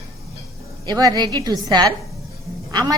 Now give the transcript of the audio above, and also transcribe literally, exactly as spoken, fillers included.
এবার ready to serve. আমার।